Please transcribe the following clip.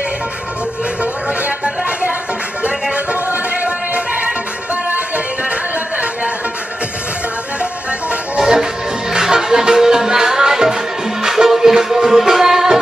Porque corro y atarraya, la canoa de bareque para llegar a la playa. Habla con la playa, no tiene fortuna.